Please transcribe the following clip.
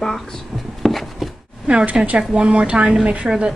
Box. Now we're just going to check one more time to make sure that